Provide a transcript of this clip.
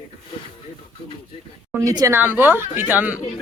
নিচে নামবো, প্রীতম।